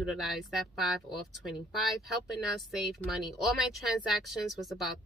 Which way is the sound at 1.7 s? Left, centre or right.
Centre.